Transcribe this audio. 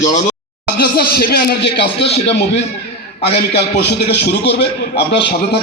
জড়ানো। মাদ্রাসা সেবে আনার যে কাজটা, সেটা মফিজ আগামীকাল পরশু থেকে শুরু করবে। আপনার সাথে।